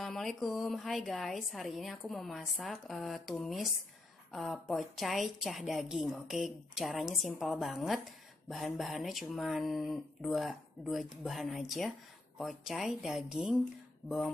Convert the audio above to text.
Assalamualaikum, hai guys. Hari ini aku mau masak tumis pocai cah daging. Oke, caranya simpel banget. Bahan-bahannya cuman dua bahan aja. Pocai, daging, bawang.